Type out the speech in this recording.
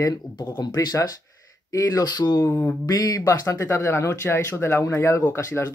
Un poco con prisas, y lo subí bastante tarde a la noche, a eso de la una y algo, casi las